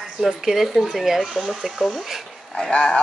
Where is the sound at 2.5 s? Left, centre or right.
Left.